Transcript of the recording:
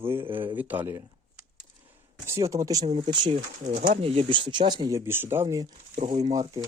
В Італії. Всі автоматичні вимикачі гарні, є більш сучасні, є більш давні торгові марки.